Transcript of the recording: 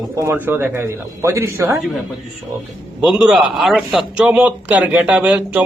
প্রমাণ সহ দেখাই দিলাম। 3500। হ্যাঁ জি ভাই, 3500। ওকে বন্ধুরা, আর একটা চমৎকার গেটাবের।